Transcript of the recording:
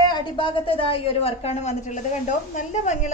അടിഭാഗത്ത് ഇതാ ഈ ഒരു വർക്കാണ് വന്നിട്ടുള്ളത്. കണ്ടോ, നല്ല ഭംഗിയുള്ള.